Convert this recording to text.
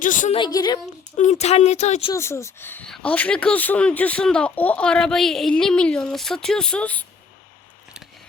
Sunucusuna girip interneti açıyorsunuz. Afrika sunucusunda o arabayı 50 milyona satıyorsunuz.